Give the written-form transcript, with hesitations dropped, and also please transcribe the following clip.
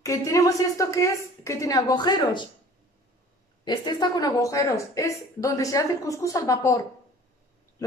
Que tenemos esto que es, que tiene agujeros. Este está con agujeros, es donde se hace el cuscús al vapor.